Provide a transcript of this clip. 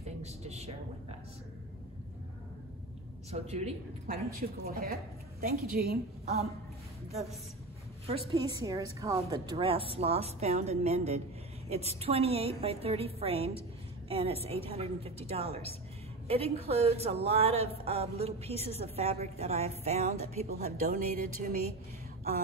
Things to share with us. So Judy, why don't you go ahead? Thank you, Jean. The first piece here is called The Dress, Lost, Found, and Mended. It's 28 by 30 framed, and it's $850. It includes a lot of little pieces of fabric that I have found that people have donated to me.